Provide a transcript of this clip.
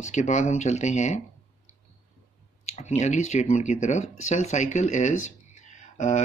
उसके बाद हम चलते हैं अपनी अगली स्टेटमेंट की तरफ। Cell cycle is